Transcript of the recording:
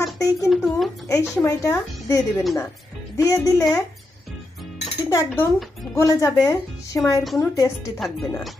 থাকতেই কিন্তু এই সেমাইটা দিয়ে দিবেন না, দিয়ে দিলে কিন্তু একদম গলে যাবে, সেমাইয়ের কোনো টেস্টই থাকবে না।